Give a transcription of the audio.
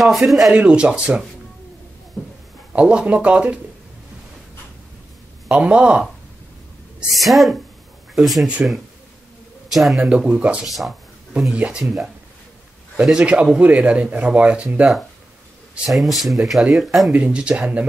Kafirin əli ilə ucaltsın. Allah buna qadirdir. Amma sən özün üçün cəhənnəmdə quyu qazırsan bu niyyətinlə. Və necə ki, Əbu Hüreyrənin rəvayətində Səhih Müslimdə gəlir, ən birinci cəhənnəmə.